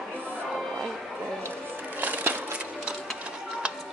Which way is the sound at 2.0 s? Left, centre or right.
Right.